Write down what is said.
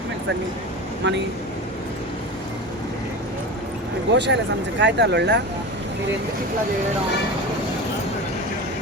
Documents అన్ని మన గోశాల సంబంధించిన కాగితాల మీరు ఎందుకు ఇట్లా చేయడం?